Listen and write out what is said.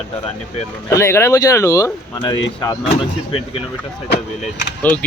అంటారు, అన్ని పేర్లు ఉన్నాయి. అన్న, ఎక్కడ వచ్చినా నువ్వు? మనది షాద్నగర్ నుంచి 20 కిలోమీటర్స్ అవుతుంది విలేజ్. ఓకే.